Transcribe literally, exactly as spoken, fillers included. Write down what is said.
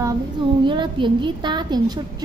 Ví dụ như là tiếng guitar, tiếng.